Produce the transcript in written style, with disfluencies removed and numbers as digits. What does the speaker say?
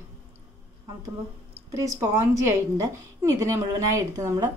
അമർത്തുമ്പോൾ ഇത്രയും സ്പോഞ്ചി ആയിട്ടുണ്ട്. ഇനി ഇതിനെ മുഴുവനായി എടുത്ത് നമ്മൾ